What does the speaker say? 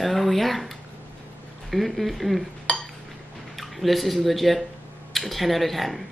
Oh yeah. This is legit 10 out of 10.